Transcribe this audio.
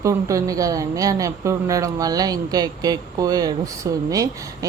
ఉంటుంది కదండి, ఆ నొప్పి ఉండడం వల్ల ఇంకా ఎక్కువ ఎక్కువ ఏడుస్తుంది.